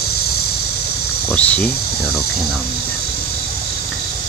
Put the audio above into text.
꽃이 이렇게 나옵니다.